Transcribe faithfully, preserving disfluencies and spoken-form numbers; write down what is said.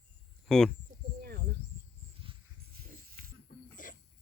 พูน ผมยาวนะ